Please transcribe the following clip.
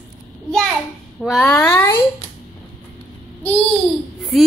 Y. Y. D. Z.